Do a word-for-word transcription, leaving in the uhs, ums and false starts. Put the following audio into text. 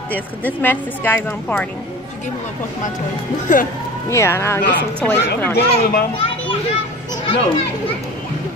This, because this matches this guy's own party. You give him a Pokemon toy. Yeah, and I'll get some toys to put on it. Mama. No.